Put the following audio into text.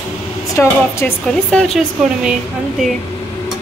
Stove off చేసుకొని serve చేసుకోవడమే, అంతే.